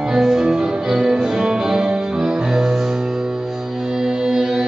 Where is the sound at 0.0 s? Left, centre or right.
Centre.